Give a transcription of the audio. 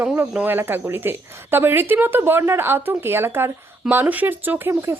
সংলগ্ন এলাকাগুলিতে। তবে রীতিমতো বন্যার আতঙ্কে এলাকার মানুষের চোখে মুখে।